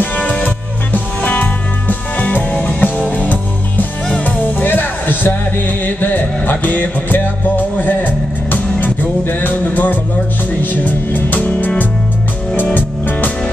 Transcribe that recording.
Well, I decided that I get my cowboy hat and go down to Marble Arch Station.